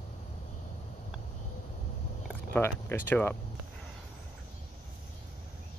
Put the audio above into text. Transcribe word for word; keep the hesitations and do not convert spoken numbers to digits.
But goes two up.